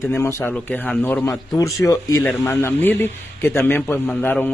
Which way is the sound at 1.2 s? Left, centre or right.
Left.